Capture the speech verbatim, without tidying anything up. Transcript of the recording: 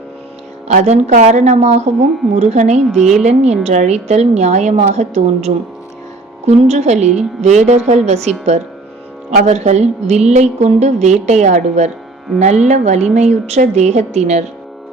அதன் காரணமாகவும் முருகனை வேலன் என்றழைத்தல் நியாயமாகத் தோன்றும். குன்றுகளில் வேடர்கள் வசிப்பர். அவர்கள் வில்லைக் கொண்டு வேட்டையாடுவர். நல்ல வலிமையுற்ற தேகத்தினர்.